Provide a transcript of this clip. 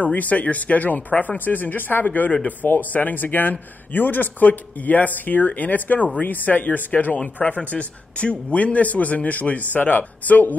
Reset your schedule and preferences and just have it go to default settings again. You will just click yes here and it's going to reset your schedule and preferences to when this was initially set up. So